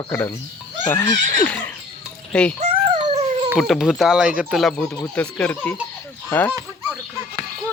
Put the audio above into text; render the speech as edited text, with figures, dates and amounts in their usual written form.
पकडन. हे कुठं भूत आलाय का तुला? भूत भूतच करती हा.